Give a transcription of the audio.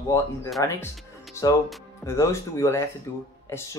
Well, in the Runx. So those two we will have to do as soon.